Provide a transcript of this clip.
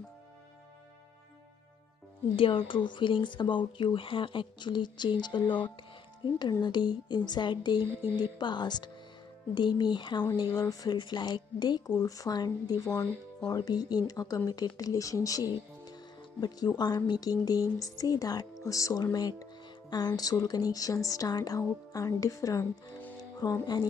Their true feelings about you have actually changed a lot internally inside them. In the past, they may have never felt like they could find the one or be in a committed relationship, but you are making them see that a soulmate and soul connection stand out and different from any.